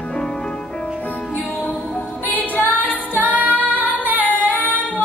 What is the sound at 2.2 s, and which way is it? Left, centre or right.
Music, left.